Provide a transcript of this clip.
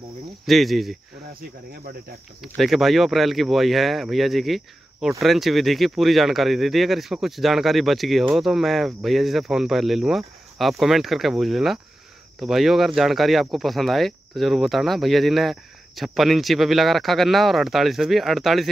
जी जी जी। और ऐसे ही करेंगे बड़े ट्रैक्टर से। देखिए भाइयों, अप्रैल की बुआई है भैया जी की और ट्रेंच विधि की पूरी जानकारी दे दी। अगर इसमें कुछ जानकारी बच गई हो तो मैं भैया जी से फ़ोन पर ले लूँगा, आप कमेंट करके पूछ लेना। तो भाइयों अगर जानकारी आपको पसंद आए तो ज़रूर बताना। भैया जी ने 56 इंची पे भी लगा रखा गन्ना और 48 पे भी, 48।